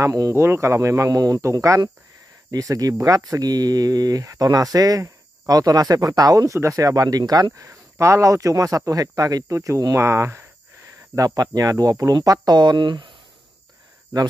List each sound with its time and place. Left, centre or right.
0.0 s speech: right
7.5 s speech: right
11.1 s speech: right
14.1 s speech: right